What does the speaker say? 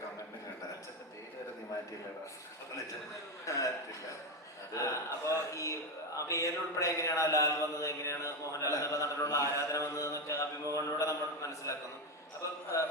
കമന്റും കണ്ട അച്ഛന്റെ പേര് വരെ നീ മാറ്റിയില്ലടാ മാറ്റില്ല. അത്. അപ്പോ ഈ ആ പേരിലുൾപ്പെടെ എങ്ങനെയാണ് ആ ലാൽ വന്നത്, എങ്ങനെയാണ് മോഹൻലാൽ എന്നുള്ള നടനോടുള്ള ആരാധന വന്നതെന്നൊക്കെ അഭിമുഖങ്ങളിലൂടെ നമ്മൾ മനസ്സിലാക്കുന്നു. അപ്പൊ.